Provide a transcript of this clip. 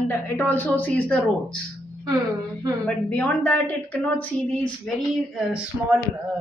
It also sees the roads. But beyond that, it cannot see these very small.